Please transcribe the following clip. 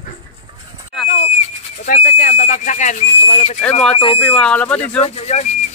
Perfect yan, babagsak yan. Eh, mga tupi, mga kalapatids, oh.